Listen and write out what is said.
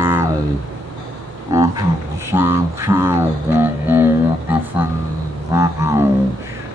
Actually the same channel, but little different videos.